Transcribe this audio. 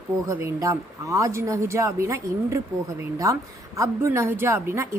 போக வேண்டாம். ஆஜ் நஹ்ஜா அப்படின்னா இன்று போக வேண்டாம். அப்பு நஹ்ஜா அப்படின்னா